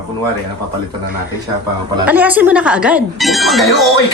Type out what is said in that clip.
Kunwari, napapalitan na natin siya, pala. Palayasin mo na kaagad. Huwag naman gayo, okay.